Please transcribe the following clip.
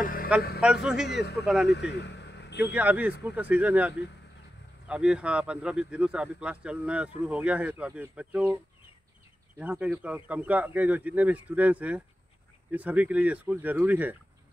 कल परसों ही ये स्कूल बनानी चाहिए, क्योंकि अभी स्कूल का सीज़न है। अभी हाँ 15-20 दिनों से अभी क्लास चलना शुरू हो गया है। तो अभी बच्चों यहाँ के जो कमका के जो जितने भी स्टूडेंट्स हैं, इन सभी के लिए ये स्कूल ज़रूरी है।